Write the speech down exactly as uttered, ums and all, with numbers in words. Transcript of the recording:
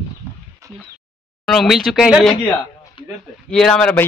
हम लोग मिल चुके हैं। ये ये रहा मेरा भैया।